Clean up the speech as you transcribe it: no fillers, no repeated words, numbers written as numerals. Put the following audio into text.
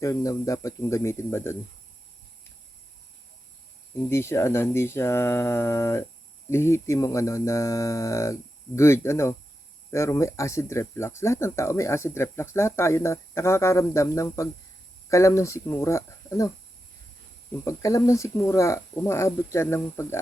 Term na dapat yung gamitin ba doon? Hindi siya lehitimong ano na GERD ano, pero may acid reflux. Lahat ng tao may acid reflux. Lahat tayo na nakakaramdam ng pagkalam ng sikmura. Ano? Yung pagkalam ng sikmura, umaabot yan ng pag